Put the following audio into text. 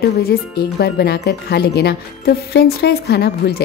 Wages एक बार बनाकर खा लेंगे ना तो फ्रेंच फ्राइज खाना भूल जाए।